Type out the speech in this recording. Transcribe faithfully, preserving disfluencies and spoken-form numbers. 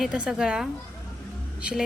तर सगळा शिलाई.